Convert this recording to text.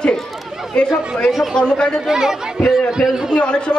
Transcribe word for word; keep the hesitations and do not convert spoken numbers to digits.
এসব এসব কর্মকাণ্ডের জন্য ফেসবুক নিয়ে অনেক সময়।